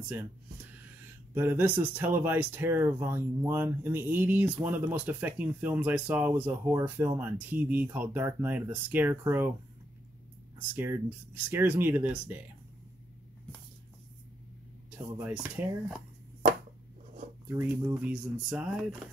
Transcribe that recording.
In. But this is Televised Terror Volume 1. In the 80s, one of the most affecting films I saw was a horror film on TV called Dark Night of the Scarecrow. Scares me to this day. Televised Terror. 3 movies inside.